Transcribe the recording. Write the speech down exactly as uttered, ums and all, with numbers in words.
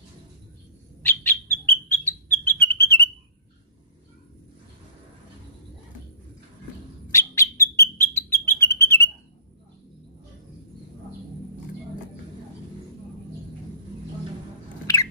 (no speech)